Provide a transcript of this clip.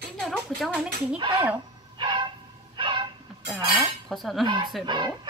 핀으로 고정하면 되니까요. 아까 벗어놓은 옷으로.